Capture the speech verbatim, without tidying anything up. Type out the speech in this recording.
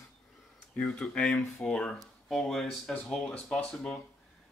You to aim for always as whole as possible.